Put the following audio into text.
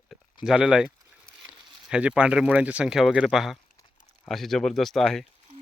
झालेला आहे. ह्याची पांढऱ्या मुळ्यांची संख्या वगैरे पहा, अशी जबरदस्त आहे.